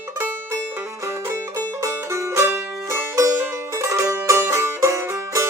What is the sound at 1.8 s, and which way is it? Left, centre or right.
Music, right.